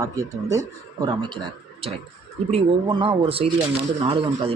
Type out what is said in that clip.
காப்பியத்தை வந்து அவர் அமைக்கிறார். சரி, இப்படி ஒவ்வொன்றா ஒரு செய்தி அவங்க வந்து நாடுகாண் கதையில்.